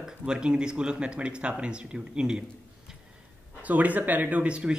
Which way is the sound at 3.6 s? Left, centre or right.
Right.